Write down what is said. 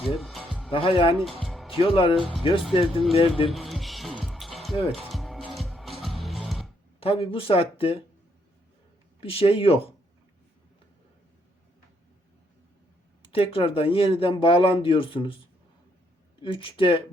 Daha yani tiyoları gösterdim, verdim. Evet. Tabi bu saatte bir şey yok. Tekrardan yeniden bağlan diyorsunuz. 3'te.